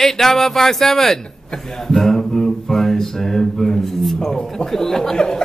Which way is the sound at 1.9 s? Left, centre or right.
Centre.